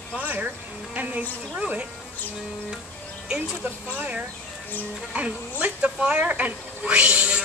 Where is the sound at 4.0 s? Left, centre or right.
Centre.